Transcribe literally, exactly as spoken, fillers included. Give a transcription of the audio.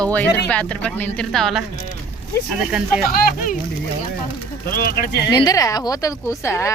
ಐದು ರೂಪಾಯಿ ಹತ್ತು ರೂಪಾಯಿ ನಿಂತಿರ್ತಾವಲ್ಲ, ಅದಕ್ಕಂತೇಳಿ ನಿಂದ್ರ ಹೋತದ ಕೂಸ.